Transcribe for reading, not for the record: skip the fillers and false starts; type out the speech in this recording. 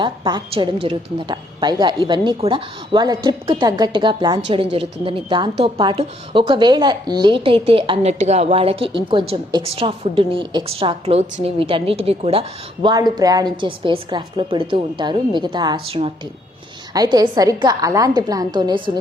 Pack చేయడం జరుగుతుందట. పైగా ఇవన్నీ కూడా వాళ్ళ ట్రిప్కి తగ్గట్టుగా ప్లాన్ చేయడం జరుగుతుందని, దాంతోపాటు ఒకవేళ లేట్ అయితే అన్నట్టుగా వాళ్ళకి ఇంకొంచెం ఎక్స్ట్రా ఫుడ్ని, ఎక్స్ట్రా క్లోత్స్ని వీటన్నిటిని కూడా వాళ్ళు ప్రయాణించే స్పేస్ క్రాఫ్ట్లో పెడుతూ ఉంటారు మిగతా ఆస్ట్రోనాట్ టీం. అయితే సరిగ్గా అలాంటి ప్లాన్తోనే.